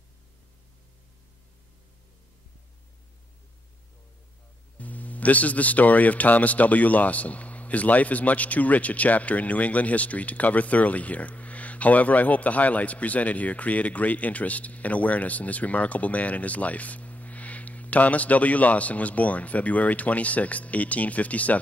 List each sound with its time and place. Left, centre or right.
4.7 s a man's voice: left